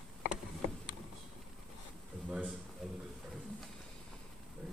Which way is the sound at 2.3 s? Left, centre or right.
Right.